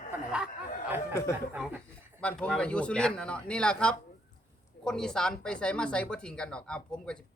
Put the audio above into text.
บ้านผมก็อยู่สุรินทร์นะเนาะนี่แหละครับ คนอีสานไปใส่มาใส่บ่ทิ้งกันดอกเอาผมก็สิ